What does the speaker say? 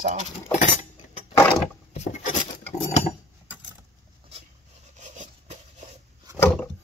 Saw.